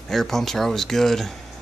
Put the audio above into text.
Air pumps are always good.